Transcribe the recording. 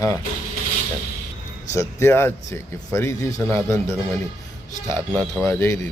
હા, સત્ય આ જ છે કે ફરીથી સનાતન ધર્મની સ્થાપના થવા જઈ રહી.